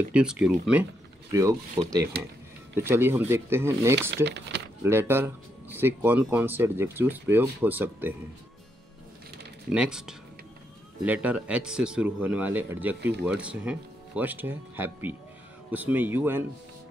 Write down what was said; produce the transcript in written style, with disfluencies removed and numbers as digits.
Adjectives के रूप में प्रयोग होते हैं। तो चलिए हम देखते हैं नेक्स्ट लेटर से कौन कौन से एडजेक्टिव्स प्रयोग हो सकते हैं। Next letter H से शुरू होने वाले एडजेक्टिव वर्ड्स हैं। फर्स्ट है हैप्पी, उसमें UN।